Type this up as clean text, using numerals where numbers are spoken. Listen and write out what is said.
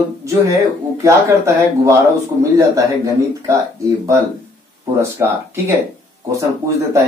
जो है वो क्या करता है, गुब्बारा उसको मिल जाता है गणित का एबल पुरस्कार। ठीक है, क्वेश्चन पूछ देता है।